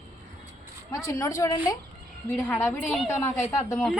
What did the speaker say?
మా చిన్నోడు చూడండి, వీడి హడావిడి ఏంటో నాకైతే అర్థమవుతుంది.